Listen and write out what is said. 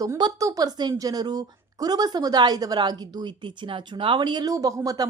90% ಜನರು ಕುರುಬ ಸಮುದಾಯದವರಾಗಿದ್ದು, ಇತ್ತೀಚಿನ ಚುನಾವಣೆಯಲ್ಲೂ ಬಹುಮತ.